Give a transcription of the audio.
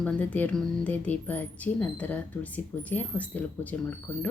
ಬಂದು ದೇವ್ರ ಮುಂದೆ ದೀಪ ಹಚ್ಚಿ ನಂತರ ತುಳಸಿ ಪೂಜೆ, ಹೊಸ್ತಿಲು ಪೂಜೆ ಮಾಡಿಕೊಂಡು.